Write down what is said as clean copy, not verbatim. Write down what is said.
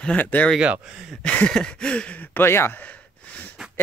There we go. But yeah.